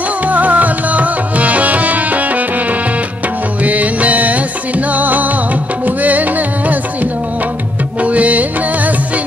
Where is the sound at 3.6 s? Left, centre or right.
Right.